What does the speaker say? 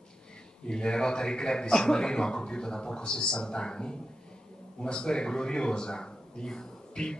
Il Rotary Club di San Marino ha compiuto da poco 60 anni, una storia gloriosa di